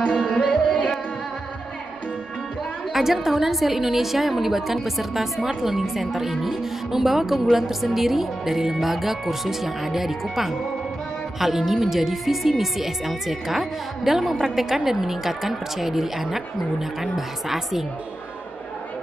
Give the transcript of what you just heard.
Ajang tahunan Sail Indonesia yang melibatkan peserta Smart Learning Center ini membawa keunggulan tersendiri dari lembaga kursus yang ada di Kupang. Hal ini menjadi visi misi SLCK dalam mempraktekkan dan meningkatkan percaya diri anak menggunakan bahasa asing.